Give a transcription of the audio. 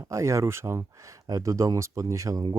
A ja ruszam do domu z podniesioną głową.